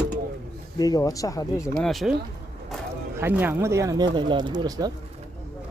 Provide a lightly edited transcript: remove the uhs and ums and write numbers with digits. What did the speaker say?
Bekobod shaharida o'zida mana shu Hanyangmi degan mebellarni ko'rasizlar.